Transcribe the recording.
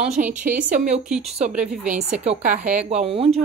Então, gente, esse é o meu kit sobrevivência que eu carrego aonde eu